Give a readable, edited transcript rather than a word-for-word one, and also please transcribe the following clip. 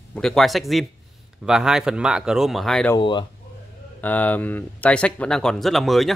Một cái quai xách zin và hai phần mạ chrome ở hai đầu tay xách vẫn đang còn rất là mới nhá.